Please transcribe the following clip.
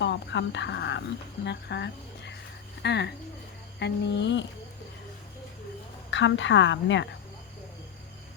ตอบคำถามนะคะ อ่ะ อันนี้ คำถามเนี่ย